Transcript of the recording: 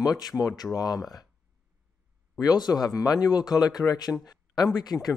Much more drama. We also have manual color correction, and we can